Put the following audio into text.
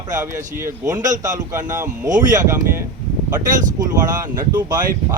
આપણે આવ્યા છીએ ગોંડલ તાલુકાના મોવિયા ગામે પટેલ સ્કૂલવાળા નટુભાઈ.